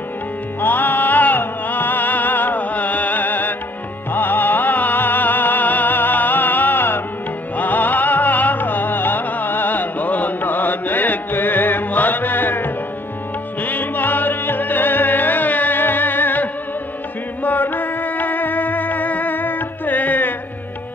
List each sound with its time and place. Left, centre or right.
0.6 s music: left